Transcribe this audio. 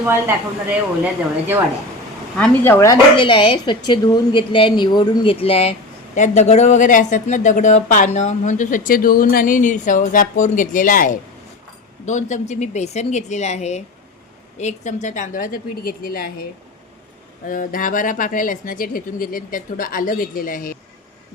तुम्हाला दाखवणार आहे ओल्या जवळ्याच्या वड्या. हा मी जवळा घेतलेला आहे, स्वच्छ धुवून घेतला आहे, निवडून घेतला आहे. त्यात दगडं वगैरे असतात ना, दगडं पानं, म्हणून तो स्वच्छ धुवून आणि साफ करून घेतलेला आहे. 2 चमचे मी बेसन घेतलेलं आहे, 1 चमचा तांदळाचं पीठ घेतलेलं आहे, 10-12 पाकळ्या लसणाचे ठेचून घेतले, त्यात थोडं आलं घेतलेलं आहे.